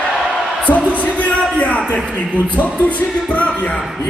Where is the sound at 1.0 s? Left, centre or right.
Left.